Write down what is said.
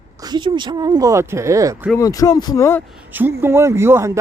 그게 좀 이상한 것 같아. 그러면 트럼프는 중동을 미워한다.